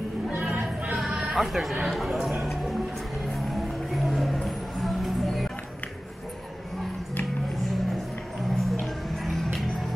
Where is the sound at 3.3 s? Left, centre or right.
Centre.